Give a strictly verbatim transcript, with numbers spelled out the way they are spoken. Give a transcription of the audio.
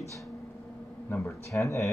Number ten A.